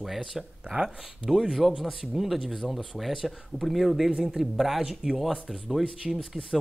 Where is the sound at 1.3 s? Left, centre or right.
Centre.